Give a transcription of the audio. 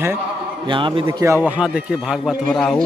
है। यहाँ भी देखिए, और वहाँ देखिए भागवत हो रहा है।